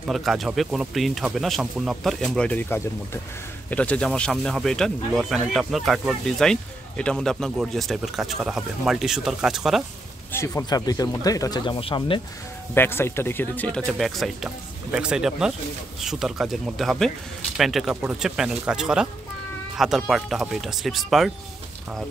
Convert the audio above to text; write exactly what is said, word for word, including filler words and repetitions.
আপনার কাজ হবে, কোনো প্রিন্ট হবে না, সম্পূর্ণ আপনার এমব্রয়ডারি কাজের মধ্যে। এটা হচ্ছে জামার সামনে হবে, এটা লোয়ার প্যানেলটা আপনার কাটওয়ার্ক ডিজাইন, এটার মধ্যে আপনার গর্জিয়াস টাইপের কাজ করা হবে, মাল্টি সুতার কাজ করা শিফন ফ্যাব্রিকের মধ্যে। এটা হচ্ছে জামার সামনে, ব্যাক সাইডটা দেখিয়ে দিচ্ছি। এটা হচ্ছে ব্যাক সাইডটা, ব্যাক সাইডে আপনার সুতার কাজের মধ্যে হবে। প্যান্টের কাপড় হচ্ছে প্যানেল কাজ করা, হাতার পার্টটা হবে এটা স্লিভস পার্ট, আর।